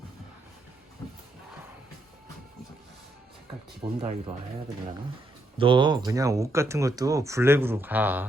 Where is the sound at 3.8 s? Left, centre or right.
Centre.